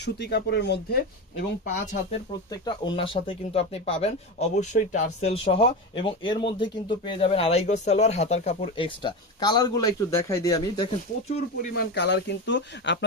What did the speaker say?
সুতি কাপড়ের মধ্যে এবং 5 হাতের প্রত্যেকটা ওড়নার সাথে কিন্তু আপনি পাবেন অবশ্যই টার্সেল সহ, এবং এর মধ্যে কিন্তু পেয়ে যাবেন 2.5 গজ সালোয়ার, হাতার কাপড় এক্সট্রা। কালারগুলো একটু দেখাই দিই আমি। দেখেন প্রচুর পরিমাণ কালার কিন্তু আপনার।